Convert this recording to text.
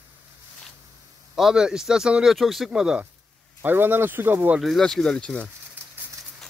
Abi istersen oraya çok sıkma da. Hayvanların su kabı vardır, ilaç gider içine.